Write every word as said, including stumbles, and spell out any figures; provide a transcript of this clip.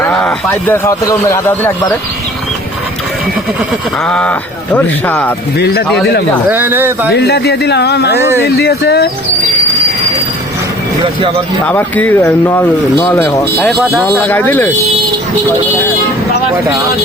Pipe দিয়ে খাওয়া থেকে অন্য গাদা দিন একবারে। আহ, ওর স্বাদ। বিলটা দিয়ে দিলাম, বিলটা দিয়ে দিলাম, আমার মামু বিল দিয়েছে। আবার কি নল নল নল লাগাই দিলে। কয়টা?